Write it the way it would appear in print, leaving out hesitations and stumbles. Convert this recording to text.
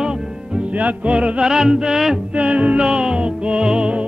Se acordarán de este loco.